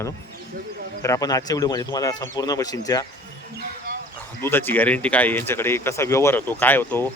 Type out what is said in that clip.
तर आपण आजच्या व्हिडिओमध्ये तुम्हाला संपूर्ण म्हशींच्या दुधाची गॅरंटी काय आहे, यांच्याकडे कसा व्यवहार होतो, काय होतो.